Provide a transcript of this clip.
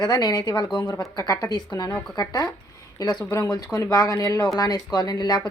కదా, నేనైతే ఇవాళ గోంగూర ఒక కట్ట తీసుకున్నాను. ఒక కట్ట ఇలా శుభ్రంగా ఒలుచుకొని బాగా నీళ్ళలో నానేసుకోవాలండి. లేకపోతే.